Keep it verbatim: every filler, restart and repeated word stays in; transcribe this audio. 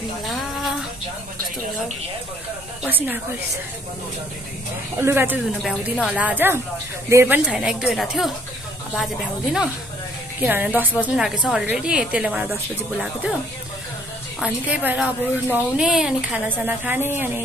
होला कस्तो भयो, पसिना आएको रहेछ। लुगा चाहिँ धुन भ्याउँदिनँ होला आज, धेरै पनि छैन, एक दुईवटा थियो। अब आज भ्याउँदिनँ किनभने दस बज्नु लागेको छ अलरेडी। त्यसले मलाई दस बजी बोलाएको थियो। अनि त्यही भएर अब नुहाउने अनि खानासाना खाने अनि।